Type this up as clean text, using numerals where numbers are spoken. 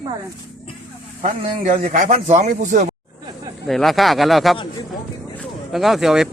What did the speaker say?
1,100เดี๋ยวสิขาย1,200มีผู้ซื้อ ได้ราคากันแล้วครับ แล้วก็เสียไป